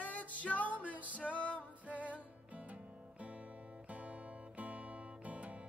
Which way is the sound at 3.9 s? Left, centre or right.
Right.